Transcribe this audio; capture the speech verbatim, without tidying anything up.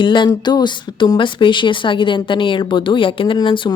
ಇಲ್ಲಂತೂ ತುಂಬ ಸ್ಪೇಷಿಯಸ್ ಆಗಿದೆ ಅಂತಾನೆ ಹೇಳ್ಬೋದು. ಯಾಕೆಂದ್ರೆ ನಾನು.